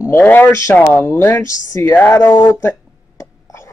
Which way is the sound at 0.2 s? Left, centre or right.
Left.